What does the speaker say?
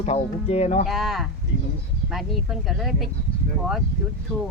เฒ่าผู้แก่เนาะ จ้า บัดนี้เพิ่นก็เลยไปขอจุดธู